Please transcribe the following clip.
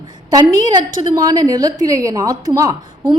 தண்ணீரற்றதுமான நிலத்திலே என் ஆத்துமா.